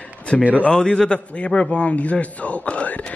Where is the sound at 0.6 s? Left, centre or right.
Centre.